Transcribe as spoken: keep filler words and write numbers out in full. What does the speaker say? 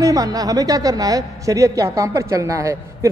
नहीं मानना, हमें क्या करना है, शरीयत के अहकाम पर चलना है। फिर।